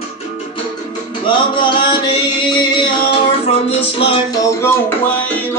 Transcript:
Love that I need, or from this life I'll go away.